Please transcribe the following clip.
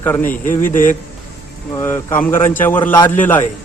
करणे हे विधेयक कामगारांच्यावर लादलेलं आहे.